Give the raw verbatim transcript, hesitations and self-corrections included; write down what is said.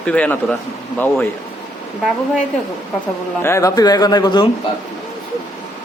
বাপ্পি ভাইয়া না তোরা বাবু ভাইয়া। বাবু ভাই তো কথা বললাম। হ্যাঁ, বাপ্পি ভাই কোথায় প্রথম?